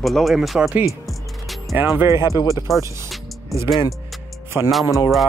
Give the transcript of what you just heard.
Below MSRP. And I'm very happy with the purchase. It's been phenomenal ride.